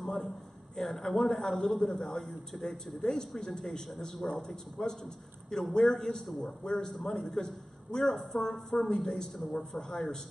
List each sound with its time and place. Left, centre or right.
0.7 s a man's voice: centre
1.8 s a man's voice: centre
3.0 s a man's voice: centre